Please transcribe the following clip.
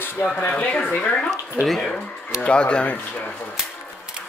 Yo, can I play against Xavier right now? Ready? God damn it.